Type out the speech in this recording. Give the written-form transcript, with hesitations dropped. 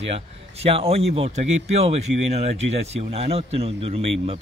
Ogni volta che piove ci viene l'agitazione, la notte non dormiamo.